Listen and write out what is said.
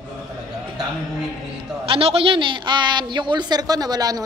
Talaga. Ang daming bumibili nito. Ano ko yan eh, yung ulcer ko nawala noon.